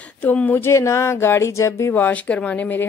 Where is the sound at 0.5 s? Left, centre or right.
Left.